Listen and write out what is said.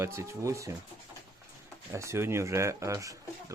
28, а сьогодні вже аж.